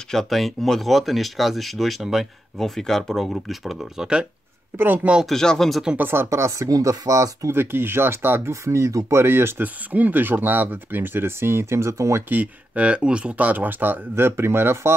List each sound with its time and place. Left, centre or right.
0.1 s speech: centre
4.7 s speech: right
5.2 s speech: centre
5.9 s speech: right
6.2 s speech: right
7.5 s speech: right
8.6 s speech: right
9.8 s speech: right
12.3 s speech: right